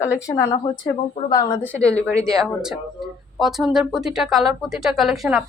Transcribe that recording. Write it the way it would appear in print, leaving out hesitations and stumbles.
Collection আনা হচ্ছে এবং পুরো বাংলাদেশে ডেলিভারি দেওয়া হচ্ছে। পছন্দের প্রতিটা কালার, প্রতিটা কালেকশন।